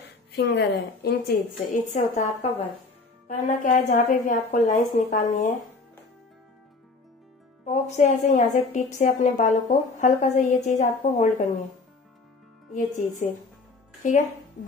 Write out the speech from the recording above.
Finger है, इन चीज से, इससे होता है आपका वर्क। करना क्या है, जहाँ पे भी आपको लाइंस निकालनी है टॉप से ऐसे यहाँ से टिप से अपने बालों को हल्का सा ये चीज आपको होल्ड करनी है, ये चीज से, ठीक है।